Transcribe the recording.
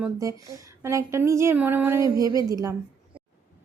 মধ্যে মানে একটা নিজের মনে মনে আমি ভেবে দিলাম।